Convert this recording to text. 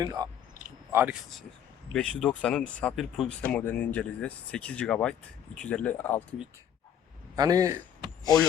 RX 590'ın Sapphire Pulse modelini inceleyeceğiz. 8 GB 256 bit. Yani oyun.